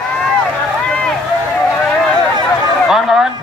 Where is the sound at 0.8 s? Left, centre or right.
Centre.